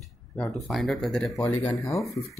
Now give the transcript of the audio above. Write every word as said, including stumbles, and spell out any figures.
We have to find out whether a polygon have fifty.